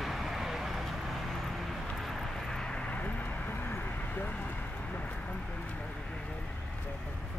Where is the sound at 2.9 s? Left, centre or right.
Left.